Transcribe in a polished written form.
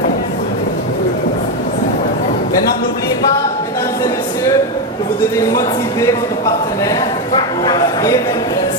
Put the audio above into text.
Maintenant, n'oubliez pas, mesdames et messieurs, que vous devez motiver votre partenaire. Give him.